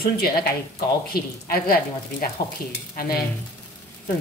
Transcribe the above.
春卷来共伊裹起来，啊，阁另外一边共覆起，按呢。